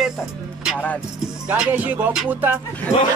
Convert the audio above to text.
Caralho. Gaguejei igual puta.